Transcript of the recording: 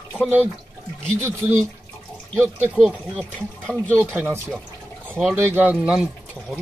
この技術によってここがパンパン状態なんですよ。これがなんと本